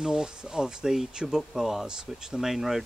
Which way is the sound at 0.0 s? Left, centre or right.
Centre.